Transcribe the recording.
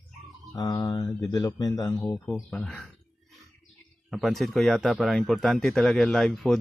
Development ang Hufu. Napansin ko yata parang importante talaga live food.